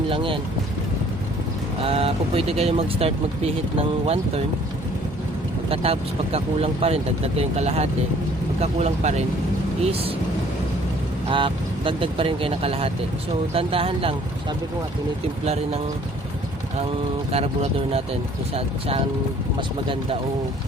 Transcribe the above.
Lang yan. Pwede kayo mag-start magpihit ng one turn. Pagkatapos, pagkakulang pa rin, dagdag kayong kalahati. Pagkakulang pa rin is dagdag pa rin kayo ng kalahati. So dandahan lang. Sabi ko nga, tinitimpla rin ang karburador natin kung saan mas maganda o.